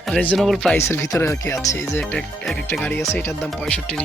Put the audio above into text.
Reasonable প্রাইসের ভিতরে আর কি আছে। এই যে এক একটা গাড়ি আছে, এটার দাম 65।